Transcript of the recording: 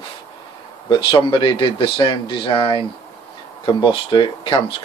But somebody did the same design combustor, Camp's